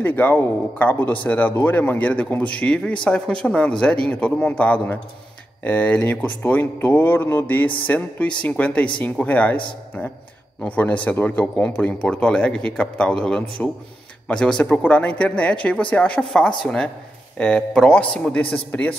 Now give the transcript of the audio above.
Ligar o cabo do acelerador e a mangueira de combustível e sai funcionando, zerinho, todo montado, né? Ele me custou em torno de R$ 155, né? Num fornecedor que eu compro em Porto Alegre, aqui capital do Rio Grande do Sul. Mas se você procurar na internet, aí você acha fácil, né? Próximo desses preços.